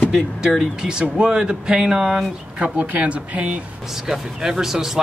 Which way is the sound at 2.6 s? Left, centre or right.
Right.